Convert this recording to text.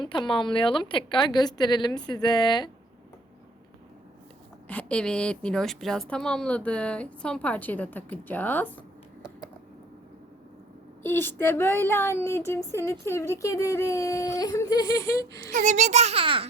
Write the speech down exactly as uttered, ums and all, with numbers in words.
Tamamlayalım. Tekrar gösterelim size. Evet, Niloş biraz tamamladı. Son parçayı da takacağız. İşte böyle anneciğim, seni tebrik ederim. Hadi bir daha.